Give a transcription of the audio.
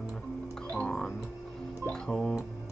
Con, con.